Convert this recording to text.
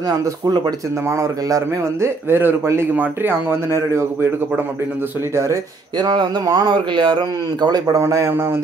அந்த ஸ்கூலில் படிச்சிருந்த மாணவர்கள் எல்லாருமே வந்து வேறொரு பள்ளிக்கு மாற்றி அங்கே வந்து நேரடி வகுப்பு எடுக்கப்படும் அப்படின்னு வந்து சொல்லிட்டாரு. இதனால் வந்து மாணவர்கள் யாரும் கவலைப்பட வேண்டாம். ஏன்னா வந்து